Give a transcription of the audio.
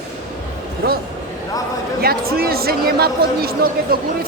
Jak czujesz, że nie ma, podnieś nogę do góry.